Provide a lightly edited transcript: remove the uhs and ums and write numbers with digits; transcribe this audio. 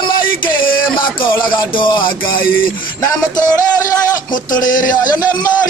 Maingĩ makoraga andũ a Ngai na mũtũrĩre ũyũ nĩ.